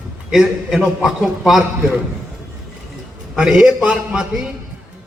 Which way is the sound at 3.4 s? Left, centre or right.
Centre.